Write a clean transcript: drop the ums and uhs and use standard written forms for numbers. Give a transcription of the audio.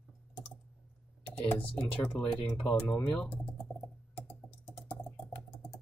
is interpolating polynomial.